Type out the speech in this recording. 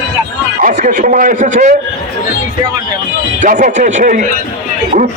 আজকে সময় এসেছে জাসাসে সেই গুরুত্ব।